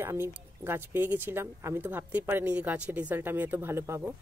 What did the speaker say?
আমি গাছ পেয়ে গেছিলাম। আমি তো ভাবতেই পারিনি যে গাছের রেজাল্ট আমি এত ভালো পাবো।